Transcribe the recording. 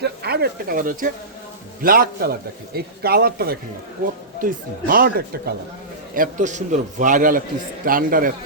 আরও একটা কালার রয়েছে ব্ল্যাক কালার। দেখেন এই কালারটা দেখেন না, কত স্মার্ট একটা কালার, এত সুন্দর ভাইরাল, এত স্ট্যান্ডার্ড, এত।